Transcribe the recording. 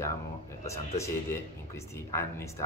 La Santa Sede in questi anni sta